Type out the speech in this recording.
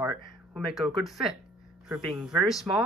Will make a good fit for being very small.